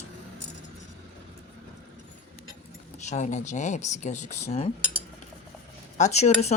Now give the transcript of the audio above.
Şöylece hepsi gözüksün. Açıyoruz.